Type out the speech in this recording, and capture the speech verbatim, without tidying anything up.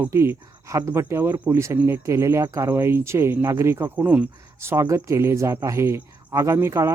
गावठी हातभट्ट्यावर पोलिसांनी केलेल्या कारवाईचे नागरिकांकडून स्वागत केले जात आहे. आगामी काळात.